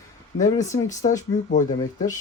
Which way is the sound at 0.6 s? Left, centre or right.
Centre.